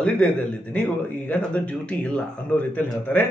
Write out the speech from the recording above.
ಹಾಲಿಡೇದಲ್ಲಿದ್ದೀನಿ, ಈಗ ನಂದು ಡ್ಯೂಟಿ ಇಲ್ಲ ಅನ್ನೋ ರೀತಿಯಲ್ಲಿ ಹೇಳ್ತಾರೆ.